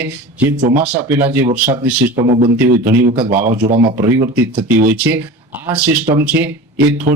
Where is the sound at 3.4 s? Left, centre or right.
Right.